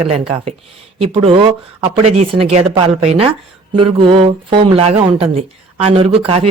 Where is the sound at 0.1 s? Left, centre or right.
Centre.